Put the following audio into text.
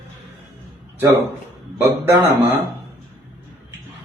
ચલો, બગદાણામાં.